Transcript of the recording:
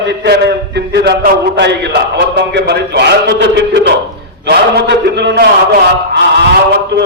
ನಿತ್ಯ ತಿಂತಿದಂತ ಊಟ ಈಗಿಲ್ಲ. ಅವತ್ತು ನಮ್ಗೆ ಬರೀ ಜ್ವಾಳದ ಮುದ್ದೆ ತಿಂತಿದ್ದು. ಜ್ವಾಳದ ಮುದ್ದೆ ತಿಂದ್ರು ಅದು ಆವತ್ತು.